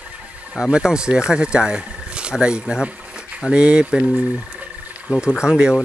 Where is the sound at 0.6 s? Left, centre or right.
Centre.